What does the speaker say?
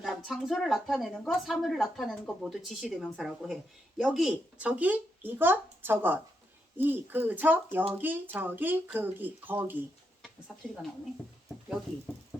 그다음 장소를 나타내는 거, 사물을 나타내는 거 모두 지시대명사라고 해. 여기, 저기, 이것, 저것. 이, 그, 저, 여기, 저기, 거기, 거기. 사투리가 나오네. 여기.